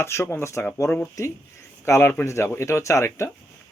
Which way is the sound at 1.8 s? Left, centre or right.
Left.